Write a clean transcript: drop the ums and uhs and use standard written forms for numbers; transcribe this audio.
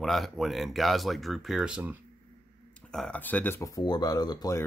And guys like Drew Pearson, I've said this before about other players.